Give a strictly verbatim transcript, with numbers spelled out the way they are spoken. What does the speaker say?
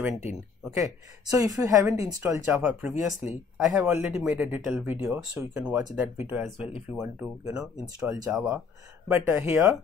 seventeen. Okay, so if you haven't installed Java previously, I have already made a detailed video, so you can watch that video as well if you want to, you know, install Java. But uh, here